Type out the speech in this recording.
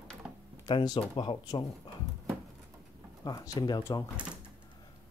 单手不好装啊，先不要装。